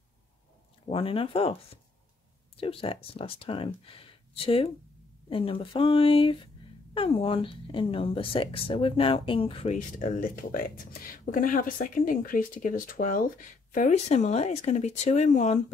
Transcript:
1 in our fourth. 2 sets last time. 2 in number 5 and 1 in number 6. So we've now increased a little bit. We're going to have a second increase to give us 12. Very similar, it's going to be 2 in 1,